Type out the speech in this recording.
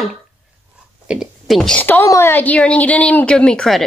Then he stole my idea and he didn't even give me credit.